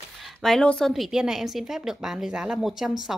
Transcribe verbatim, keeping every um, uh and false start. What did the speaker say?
Váy lô sơn thủy tiên này em xin phép được bán với giá là một trăm sáu.